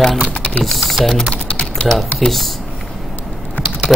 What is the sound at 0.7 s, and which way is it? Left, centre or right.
Speech, centre.